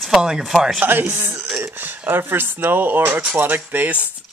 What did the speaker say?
It's falling apart. Ice are for snow or aquatic based.